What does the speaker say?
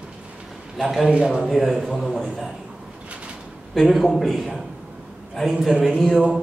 La cálida bandera del Fondo Monetario. Pero es compleja. Han intervenido.